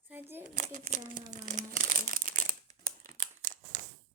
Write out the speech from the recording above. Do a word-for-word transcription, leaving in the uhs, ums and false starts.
Sadece buradakilerini alanlar.